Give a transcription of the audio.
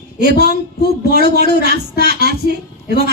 এবং খুব বড় বড় রাস্তা আছে এবং।